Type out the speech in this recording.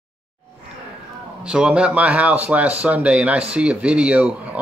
So I'm at my house last Sunday and I see a video